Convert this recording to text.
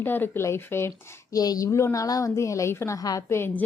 இருக்குது லைஃபே. ஏன் இவ்வளோ நாளாக வந்து என் லைஃப்பை நான் ஹாப்பியாக என்ஜாய்.